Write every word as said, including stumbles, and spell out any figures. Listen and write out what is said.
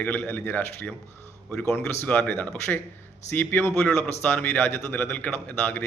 അലിഞ്ഞ രാഷ്ട്രീയം ഒരു കോൺഗ്രസ്സുകാരന്റെതാണ്. പക്ഷേ C P M പോലെയുള്ള പ്രസ്ഥാനം ഈ രാജ്യത്ത് നിലനിൽക്കണം എന്നാഗ്രഹിക്കുന്ന.